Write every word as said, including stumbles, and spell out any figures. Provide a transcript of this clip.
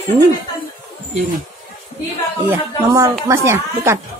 Ini. Ini. Iya, nomor masnya bukan.